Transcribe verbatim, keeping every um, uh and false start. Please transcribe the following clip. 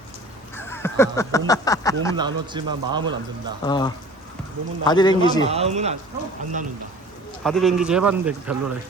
아, 몸, 몸은 나눴지만 마음은 안 된다. 어. 몸은 바디랭귀지. 나눴지만 마음은 안, 안 나눈다. 바디랭귀지 해봤는데 별로래.